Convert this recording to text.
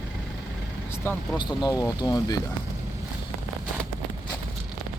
Стан просто нового автомобіля.